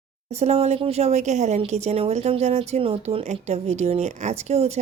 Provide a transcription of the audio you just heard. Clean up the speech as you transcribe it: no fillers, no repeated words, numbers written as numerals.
আসসালামু আলাইকুম সবাইকে, হেলেন কিচেনে welcome জানাচ্ছি নতুন একটা ভিডিও নিয়ে। আজকে হচ্ছে